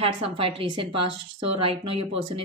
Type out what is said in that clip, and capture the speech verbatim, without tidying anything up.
Had some fight recent past, so right now your person.